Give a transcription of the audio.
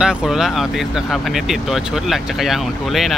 Corolla Altis นะครับคันนี้ติดตัวชุด rack จักรยานของ Thule นะ